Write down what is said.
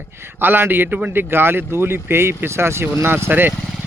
అలాంటి ఎటువంటి గాలి ధూళి పేయి పిశాసి ఉన్నా సరే.